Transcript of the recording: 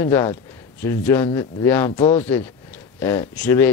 That should join the armed forces, should be.